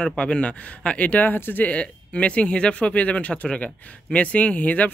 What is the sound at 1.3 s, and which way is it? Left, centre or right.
Speech, left.